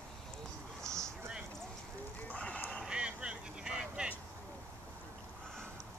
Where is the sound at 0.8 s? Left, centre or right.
Right.